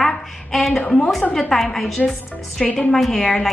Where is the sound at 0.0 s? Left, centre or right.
Centre.